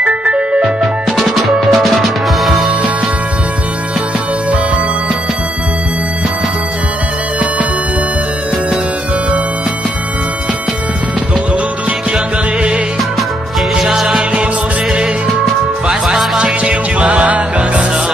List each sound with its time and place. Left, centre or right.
0.0 s music: right
1.2 s music: centre
13.7 s music: centre
16.4 s music: centre